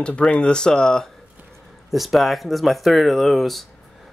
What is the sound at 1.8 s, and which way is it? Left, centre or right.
Speech, centre.